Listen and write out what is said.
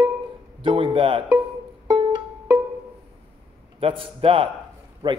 Doing that. That's that right.